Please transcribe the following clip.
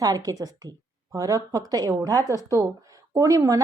सारखेच असते. फरक फक्त एवढाच असतो, कोणी मना.